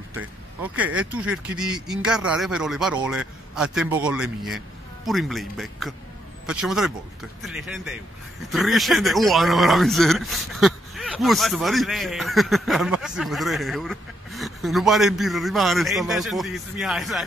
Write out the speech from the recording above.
Ok? E tu cerchi di ingarrare però le parole a tempo con le mie, pure in playback. Facciamo tre volte. 300 euro. 300 euro, oh, no, la miseria. Questo parecchio. Al massimo 3 euro. Non pare in birra rimane. 30 centesimi, sai.